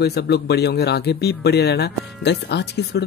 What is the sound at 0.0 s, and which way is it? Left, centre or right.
Speech, left.